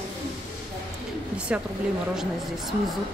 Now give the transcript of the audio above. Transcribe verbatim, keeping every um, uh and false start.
пятьдесят рублей мороженое здесь внизу.